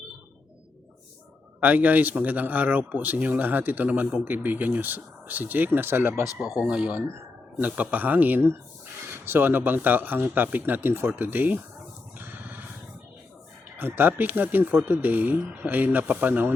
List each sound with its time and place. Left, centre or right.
1.6 s speech: right
6.2 s speech: left
6.6 s speech: centre
12.1 s a sound: right
13.7 s speech: right